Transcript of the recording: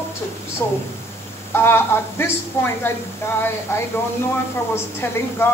To. So at this point, I don't know if I was telling God.